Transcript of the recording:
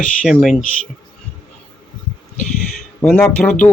Ще менше. Вона продовжує.